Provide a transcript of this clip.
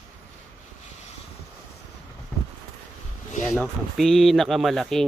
Ayan o, ang pinakamalaking